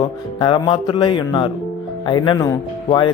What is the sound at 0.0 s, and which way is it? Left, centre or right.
Speech, centre.